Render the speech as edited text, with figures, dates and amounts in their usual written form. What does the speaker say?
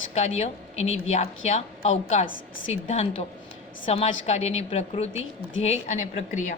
કાર્ય, એની વ્યાખ્યા, અવકાશ, સિદ્ધાંતો, સમાજ કાર્યની પ્રકૃતિ, ધ્યેય અને પ્રક્રિયા.